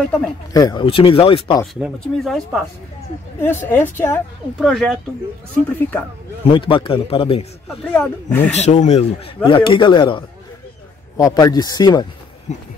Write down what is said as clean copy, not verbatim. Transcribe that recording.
Aproveitamento. É, otimizar o espaço, né? Otimizar o espaço. Este é um projeto simplificado. Muito bacana, parabéns. Obrigado. Muito show mesmo. Valeu. E aqui, galera, ó, a parte de cima.